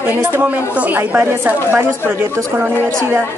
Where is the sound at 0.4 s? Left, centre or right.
Centre.